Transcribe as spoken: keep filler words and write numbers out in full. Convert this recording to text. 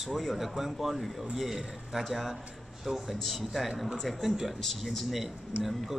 所有的观光旅游业，大家都很期待能够在更短的时间之内能够。